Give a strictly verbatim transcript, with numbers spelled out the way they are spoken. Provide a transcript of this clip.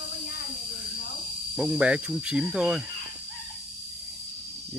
Bông bé chúm chím thôi.